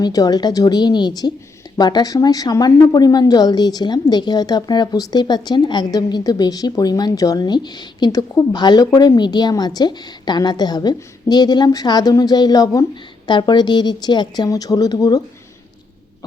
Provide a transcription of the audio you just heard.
আমি জলটা ঝরিয়ে নিয়েছি। বাটার সময় সামান্য পরিমাণ জল দিয়েছিলাম, দেখে হয়তো আপনারা বুঝতেই পারছেন একদম কিন্তু বেশি পরিমাণ জল নেই, কিন্তু খুব ভালো করে মিডিয়াম আছে টানাতে হবে। দিয়ে দিলাম স্বাদ অনুযায়ী লবণ, তারপরে দিয়ে দিচ্ছি 1 চামচ হলুদ গুঁড়ো।